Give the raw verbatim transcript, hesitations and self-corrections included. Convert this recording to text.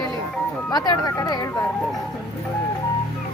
ಮಾತಾಡ್ಬೇಕಾದ್ರೆ ಹೇಳ್ಬಾರ್ದು.